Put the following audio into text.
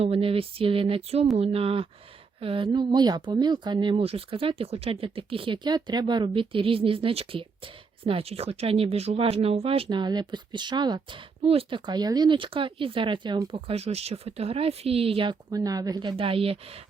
Вони висіли на цьому, ну, моя помилка, не можу сказати, хоча для таких, як я, треба робити різні значки. Значить, хоча ніби ж уважна, уважна, але поспішала. Ну, ось така ялиночка. І зараз я вам покажу ще фотографії, як вона виглядає.